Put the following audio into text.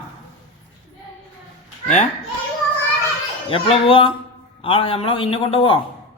എപ്പോഴാ പോവാ? ആ നമ്മളെ ഇന്നെ കൊണ്ടുപോവോ?